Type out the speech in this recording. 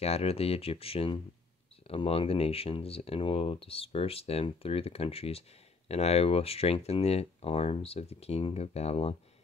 Scatter the Egyptians among the nations, and will disperse them through the countries. And I will strengthen the arms of the king of Babylon.